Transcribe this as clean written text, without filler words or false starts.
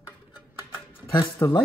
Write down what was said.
Test the light.